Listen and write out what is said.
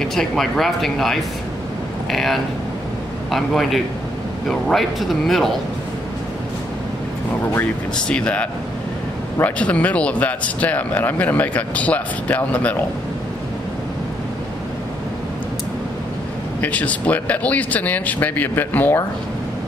Take my grafting knife and I'm going to go right to the middle, come over where you can see that, right to the middle of that stem, and I'm going to make a cleft down the middle. It should split at least an inch, maybe a bit more.